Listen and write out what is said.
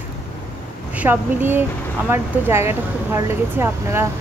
সব মিলিয়ে আমার তো জায়গাটা খুব ভালো লেগেছে। আপনারা